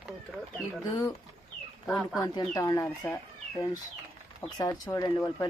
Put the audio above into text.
ఇద్దరు వండుకొని తింటా ఉన్నారు సార్. ఫ్రెండ్స్, ఒకసారి చూడండి వాళ్ళ.